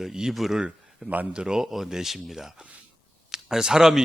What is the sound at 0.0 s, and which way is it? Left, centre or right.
Speech, centre.